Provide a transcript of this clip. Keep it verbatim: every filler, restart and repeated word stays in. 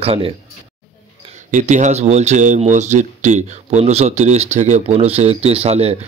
এখানে। ইতিহাস বলছে এই মসজিদটি পনেরোশো তিরিশ থেকে পনেরোশো একত্রিশ সালে।